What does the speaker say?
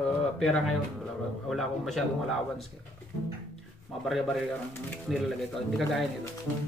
Pera ngayon. Wala akong masyadong allowance. Mga barya-barya ang nilalagay ko. Hindi kagaya nito.